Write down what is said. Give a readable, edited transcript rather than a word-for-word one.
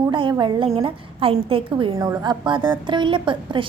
ചൂടായ വെള്ളം ഇങ്ങനെ അതിനകത്തേക്ക് വീണോളൂ. അപ്പോൾ അത് അത്ര വലിയ പ്രശ്നം.